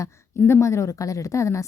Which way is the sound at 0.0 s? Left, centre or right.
Left.